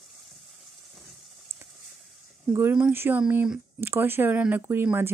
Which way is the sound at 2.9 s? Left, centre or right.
Right.